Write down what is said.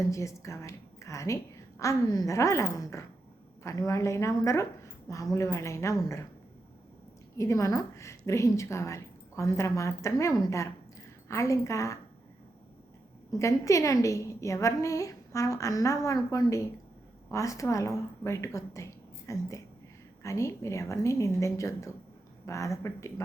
చేసుకోవాలి. కానీ అందరూ అలా ఉండరు. పని వాళ్ళైనా ఉండరు, మామూలు వాళ్ళైనా ఉండరు. ఇది మనం గ్రహించుకోవాలి. కొందరు మాత్రమే ఉంటారు. వాళ్ళు ఇంకంతేనండి. ఎవరిని మనం అన్నాము అనుకోండి, వాస్తవాలు బయటకు వస్తాయి అంతే. కానీ మీరు ఎవరిని నిందించొద్దు, బాధపట్టి.